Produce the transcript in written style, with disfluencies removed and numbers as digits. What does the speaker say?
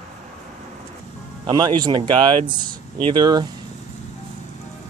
I'm not using the guides either.